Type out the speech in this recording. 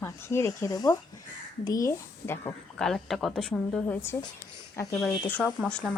মাখিয়ে রেখে দেবো। দিয়ে দেখো কালারটা কত সুন্দর হয়েছে, একেবারে এতে সব মশলা।